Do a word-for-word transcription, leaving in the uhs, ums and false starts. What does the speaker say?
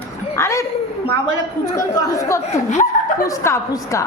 আরে মা বলে ফুচকা। ফুচকা, ফুচকা, ফুচকা।